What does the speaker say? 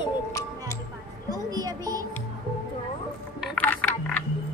मैं अभी पास लूँगी अभी, तो मैं फर्स्ट स्टार्ट।